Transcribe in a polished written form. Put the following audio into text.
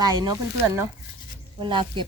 เนาะเพื่อนๆเนาะ เวลาเก็บ